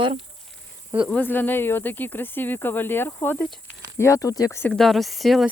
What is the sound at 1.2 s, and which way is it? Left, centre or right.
Speech, centre.